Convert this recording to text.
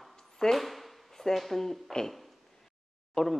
6, 7, 8. 오른발.